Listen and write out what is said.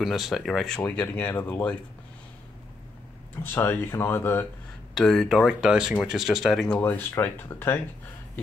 Goodness that you're actually getting out of the leaf. So you can either do direct dosing, which is just adding the leaf straight to the tank. You